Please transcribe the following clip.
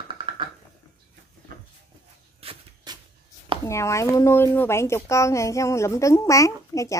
Nhà ngoại nuôi 70 con rồi xong lụm trứng bán ra chợ.